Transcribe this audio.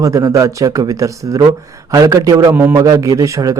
ಧನದ ಚೆಕ್ ವಿತರಿಸಿದರು. ಹಳಕಟ್ಟಿಯವರ ಮೊಮ್ಮಗ ಗಿರೀಶ್.